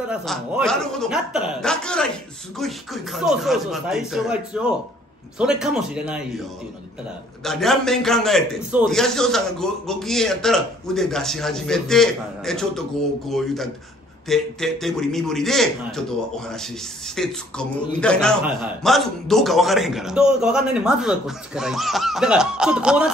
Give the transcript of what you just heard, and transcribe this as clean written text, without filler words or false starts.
らそのおいなるほど。なったら、だからすごい低い感じで始まっていった。そうそうそう、最初は一応それかもしれないっていうので言ったら、だから両面考えて、そうです。東野さんがご機嫌やったら腕出し始めて、でちょっとこう言うたら手振り身振りでちょっとお話しして突っ込むみたいな、まずどうか分からへんから。どうか分かんないんで、まずはこっちから。だからちょっとこうなっ